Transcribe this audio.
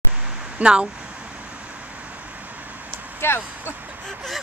Now. Go.